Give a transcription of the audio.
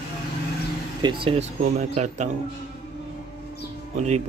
फिर से इसको मैं करता हूँ।